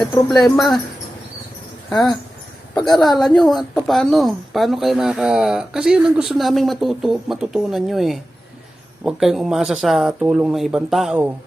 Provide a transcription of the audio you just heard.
May problema. Ha? Pag-aralan nyo at paano? Paano kayo kasi yun ang gusto naming matutunan nyo eh. Huwag kayong umasa sa tulong ng ibang tao.